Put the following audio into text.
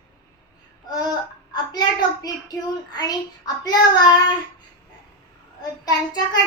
आपल्या टोपलीत ठेवून आणि आपलं बाळ त्यांच्याकडे.